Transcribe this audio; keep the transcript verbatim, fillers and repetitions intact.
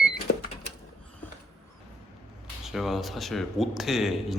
제가 사실 모태.